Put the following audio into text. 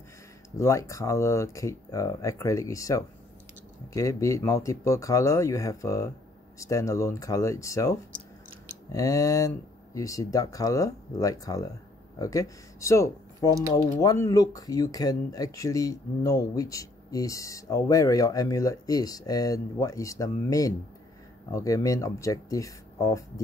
light color acrylic itself. Okay, be it multiple color, you have a standalone color itself, and you see dark color, light color. Okay, so from a one look you can actually know which is or where your amulet is and what is the main, okay, main objective of